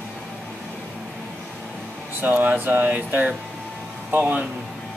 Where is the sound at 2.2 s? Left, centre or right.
Right.